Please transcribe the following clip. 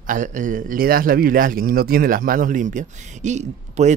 Le das la Biblia a alguien y no tiene las manos limpias, y puede